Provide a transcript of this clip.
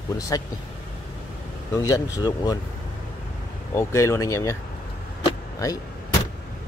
Cuốn sách này, hướng dẫn sử dụng luôn, ok luôn anh em nhé. Đấy.